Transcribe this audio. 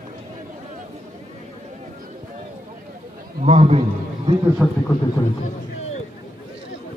মাহবিন দ্বিতীয় শটটি করতে চলেছে।